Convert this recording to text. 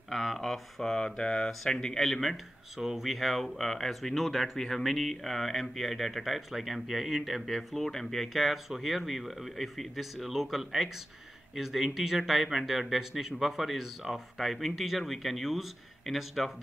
Of the sending element. So we have, as we know that we have many MPI data types like MPI int, MPI float, MPI char. So here this local x is the integer type and their destination buffer is of type integer. We can use, instead of